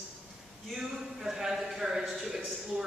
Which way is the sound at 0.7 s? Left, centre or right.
Centre.